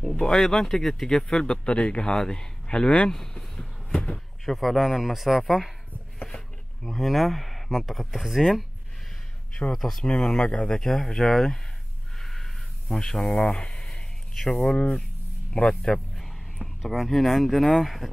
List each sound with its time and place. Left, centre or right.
0.0 s speech: centre
3.9 s a sound: left
4.5 s speech: centre
6.8 s speech: centre
9.7 s speech: centre
10.0 s speech: centre
12.2 s a sound: centre
13.3 s a sound: left
14.4 s speech: centre
16.8 s speech: centre